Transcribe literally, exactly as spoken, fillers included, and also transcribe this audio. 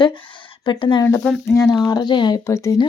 പെട്ടെന്നായതുകൊണ്ടപ്പം ഞാൻ ആറര ആയപ്പോഴത്തേന്.